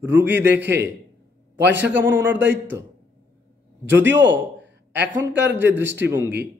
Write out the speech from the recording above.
রুগী দেখে পয়সা কামানো ওনার দায়িত্ব। যদিও এখনকার যে দৃষ্টিভঙ্গি,